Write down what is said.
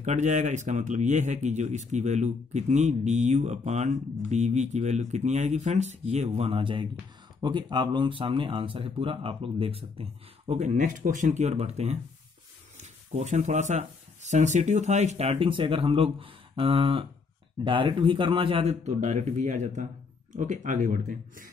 Cut जाएगा। इसका मतलब ये है कि जो इसकी वैल्यू कितनी, du upon dv की वैल्यू कितनी आएगी फ्रेंड्स, ये 1 आ जाएगी। ओके, आप लोगों के सामने आंसर है पूरा, आप लोग देख सकते हैं। Okay, next question की ओर बढ़ते हैं। क्वेश्चन थोड़ा सा सेंसिटिव था, स्टार्टिंग से अगर हम लोग डायरेक्ट भी करना चाहते तो डायरेक्ट भी आ जाता। ओके, आगे बढ़ते हैं।